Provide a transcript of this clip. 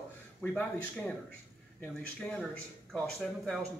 We buy these scanners, and these scanners cost $7,000.